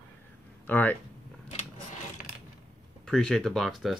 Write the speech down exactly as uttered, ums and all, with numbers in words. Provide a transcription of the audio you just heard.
All right. Appreciate the box dust.